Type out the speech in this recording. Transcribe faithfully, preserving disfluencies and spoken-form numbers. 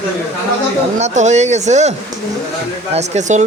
রান্না তো হয়ে গেছে, আজকে চলবে।